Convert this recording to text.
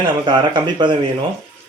நமக்கு அரை கம்பி பதம் வேணும்.